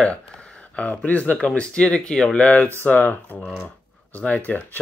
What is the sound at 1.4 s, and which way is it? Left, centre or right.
Speech, centre.